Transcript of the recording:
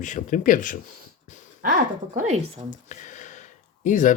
71. A, to po kolei są. I